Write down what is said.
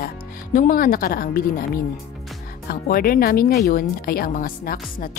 Nung mga nakaraang bili namin. Ang order namin ngayon ay ang mga snacks na.